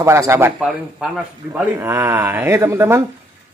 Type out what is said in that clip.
Para sahabat. Paling panas di Bali. Nah, ini teman-teman.